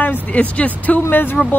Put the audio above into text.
It's just too miserable.